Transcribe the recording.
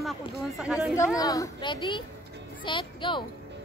Ako doon sa kanila. Ready, set, go.